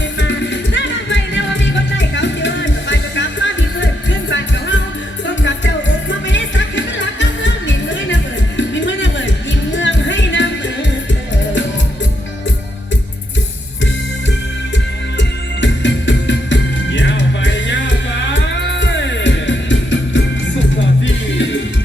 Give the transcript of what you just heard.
มาหน้าไปแล้วว่ามีคนได้เขาเจอไปก็กลับมามีเพื่อนขึ้นบ้านของเฮาพบกับเจ้าองค์พระมเหสักให้เป็นหลักกับเมืองมิ่งเมืองให้น้ำเอิญมิ่งเมืองน้ำเอิญมิ่งเมืองให้น้ำเอิญ ยาวไปยาวไป สุดต่อที่